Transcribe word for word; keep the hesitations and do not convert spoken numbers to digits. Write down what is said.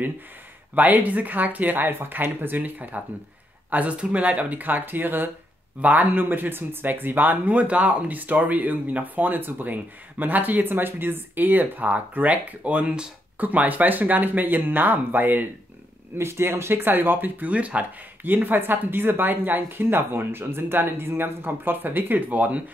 Weil diese Charaktere einfach keine Persönlichkeit hatten. Also es tut mir leid, aber die Charaktere waren nur Mittel zum Zweck. Sie waren nur da, um die Story irgendwie nach vorne zu bringen. Man hatte hier zum Beispiel dieses Ehepaar, Greg und... Guck mal, ich weiß schon gar nicht mehr ihren Namen, weil mich deren Schicksal überhaupt nicht berührt hat. Jedenfalls hatten diese beiden ja einen Kinderwunsch und sind dann in diesen ganzen Komplott verwickelt worden.